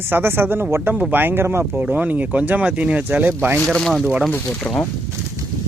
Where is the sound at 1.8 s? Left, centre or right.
Right.